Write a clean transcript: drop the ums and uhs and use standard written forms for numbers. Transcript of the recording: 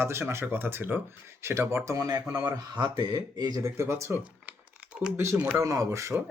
Suggestion আসার কথা ছিল, সেটা বর্তমানে এখন আমার হাতে, এই যে দেখতে পাচ্ছ, খুব বেশি মোটাও না অবশ্য।